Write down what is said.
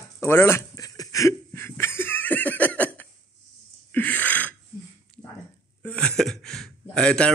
我这来。咋的？哎，待。